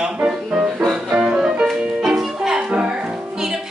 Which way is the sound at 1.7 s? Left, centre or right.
Centre.